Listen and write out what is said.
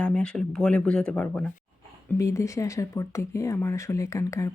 আমি আসলে বলে বোঝাতে পারবো না। বিদেশে আসার পর থেকে আমার আসলে এখানকার।